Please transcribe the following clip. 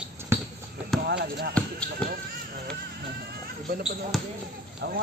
Ito nga lang, ginakapit ko. Iba na panahon ngayon. Ako.